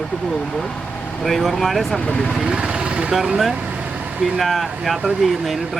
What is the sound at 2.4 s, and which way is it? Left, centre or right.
Vehicle, right.